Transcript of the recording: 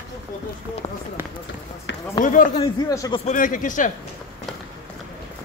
Кој ве организираше, господине Кекише?